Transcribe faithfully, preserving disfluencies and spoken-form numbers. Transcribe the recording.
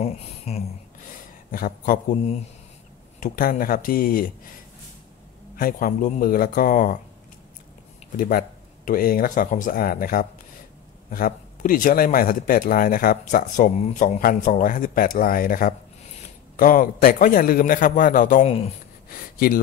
นะครับขอบคุณ ทุกท่านนะครับที่ ให้ความร่วมมือแล้วก็ ปฏิบัติตัวเองรักษาความสะอาดนะครับ นะครับผู้ติดเชื้อรายใหม่สามสิบแปดรายนะครับสะสม สองพันสองร้อยห้าสิบแปด รายนะครับ ก็แต่ก็อย่าลืมนะครับว่าเราต้อง กิน